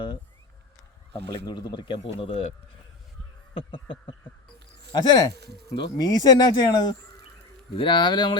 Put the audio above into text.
നമ്മളിന്ന് ഉഴുതു മറിക്കാൻ പോകുന്നത്. അച്ഛനെ, എന്തോ? മീശ എന്നാ ചെയ്യണത്? ഇത് രാവിലെ നമ്മൾ.